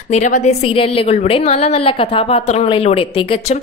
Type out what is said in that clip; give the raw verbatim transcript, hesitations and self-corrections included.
നിരവധി സീരിയലുകളിലൂടെ നല്ല നല്ല കഥാപാത്രങ്ങളിലൂടെ തികച്ചും